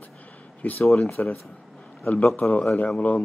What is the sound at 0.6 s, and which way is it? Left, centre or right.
Speech, left.